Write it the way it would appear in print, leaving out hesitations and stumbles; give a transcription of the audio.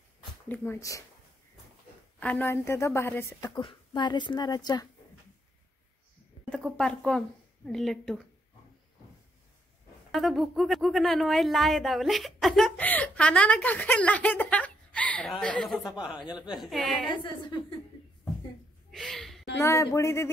ᱟᱹᱰᱤ ᱢᱚᱡᱽ। ᱟᱨ ᱱᱚᱜᱼᱚᱭ ᱱᱚᱛᱮ ᱫᱚ ᱵᱟᱦᱨᱮ ᱥᱮᱫ ᱛᱟᱠᱚ, ᱵᱟᱦᱨᱮ ᱥᱮᱱᱟᱜ ᱨᱟᱪᱟ ᱛᱟᱠᱚ ᱯᱟᱨᱠᱚᱢ ᱟᱹᱰᱤ ᱞᱟᱹᱴᱩ। ᱟᱫᱚ ᱵᱷᱩᱠᱩ ᱠᱟᱱᱟ ᱱᱚᱜᱼᱚᱭ ᱞᱟᱭ ᱫᱟ ᱵᱚᱞᱮ, ᱦᱟᱱᱟ ᱱᱟᱠᱷᱟ ᱠᱷᱚᱡ ᱞᱟᱭ ᱫᱟ᱾ ᱦᱟᱱᱟ ᱥᱟᱯᱷᱟ ᱧᱮᱞ ᱯᱮ। ᱦᱮᱸ᱾ ᱱᱚᱜᱼᱚᱭ ᱵᱩᱲᱦᱤ ᱫᱤᱫᱤ।